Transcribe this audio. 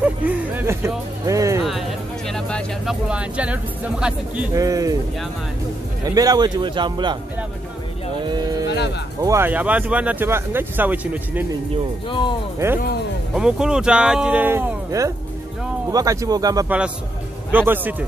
Embeera bweti bwetambula. Owaaye abantu banna ng'ekisaawe kino kinene nnyo. Omukulu taagire. Bubaka ki bw'ogamba Pallaso? Dogo City.